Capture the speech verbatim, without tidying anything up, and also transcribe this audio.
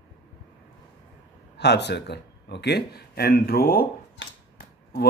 Half circle. Okay, and draw.